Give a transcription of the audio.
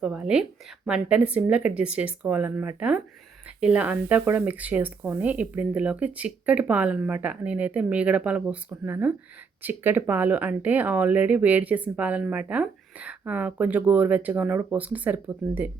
మంటని సిమ్లోకి అడ్జస్ట్ చేసుకోవాలన్నమాట. ఇలా అంతా కూడా మిక్స్ చేసుకొని ఇప్పుడు ఇందులోకి చిక్కటి పాలు అనమాట. నేనైతే మీగడ పాలు పోసుకుంటున్నాను. చిక్కటి పాలు అంటే ఆల్రెడీ వేడి చేసిన పాలు అనమాట. కొంచెం గోరువెచ్చగా ఉన్నప్పుడు పోసుకుంటే సరిపోతుంది.